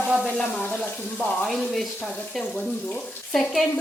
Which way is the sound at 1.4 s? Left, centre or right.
Centre.